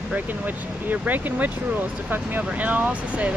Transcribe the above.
You're breaking witch rules to fuck me over. And I'll also say